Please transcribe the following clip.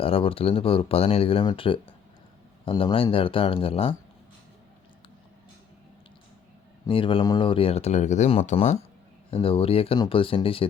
தாராபுரத்துலேருந்து இப்போ ஒரு 17 கிலோமீட்ரு வந்தோம்னா இந்த இடத்த அடைஞ்சிடலாம். நீர் வளமுள்ள ஒரு இடத்துல இருக்குது. மொத்தமாக இந்த 1 ஏக்கர் 30 சென்ட்டையும் சேர்த்து.